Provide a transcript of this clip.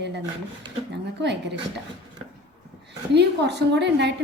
എന്നാലും ഞങ്ങൾക്ക് ഭയങ്കര ഇഷ്ടമാണ്. ഇനി കുറച്ചും കൂടെ ഉണ്ടായിട്ട്.